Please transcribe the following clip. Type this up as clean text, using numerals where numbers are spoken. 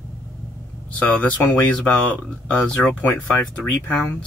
So this one weighs about 0.53 pounds.